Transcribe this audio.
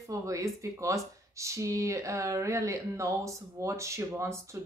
For this, because she really knows what she wants to